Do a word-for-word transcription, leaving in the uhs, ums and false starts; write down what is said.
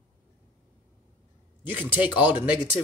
You can take all the negativity.